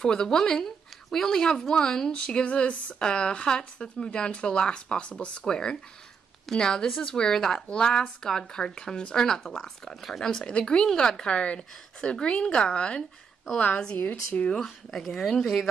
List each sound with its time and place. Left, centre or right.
0.0 s speech: centre
2.4 s speech: left
3.0 s speech: left
11.2 s speech: left
13.9 s speech: left
14.6 s speech: centre